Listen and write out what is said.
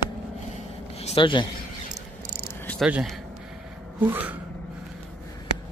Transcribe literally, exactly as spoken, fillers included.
Sturgeon. Sturgeon. Whew.